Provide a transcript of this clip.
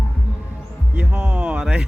ยี่ห้ออะไร